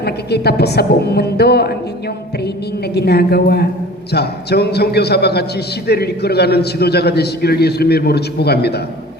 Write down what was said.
Makikita po sa buong mundo ang inyong training na ginagawa. 자, 정 선교사와 같이 시대를 이끌어가는 지도자가 되시기를 예수님의 이름으로 축복합니다.